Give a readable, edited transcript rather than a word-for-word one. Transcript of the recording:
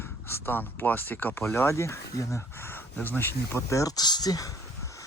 Стан пластика по ляді, є незначні потертості.